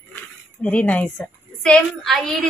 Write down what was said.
Very nice. Same ఈ.